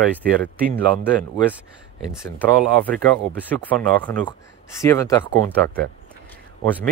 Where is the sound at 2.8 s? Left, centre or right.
Centre.